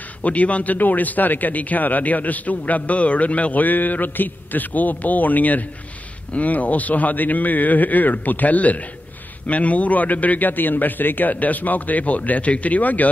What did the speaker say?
Och de var inte dåligt starka, de karlar. De hade stora bördor med rör och titteskåp och ordningar. Och så hade de mycket ölpoteller. Men mor hade bryggat enbärsdricka, det smakade de på. Det tyckte de var gött.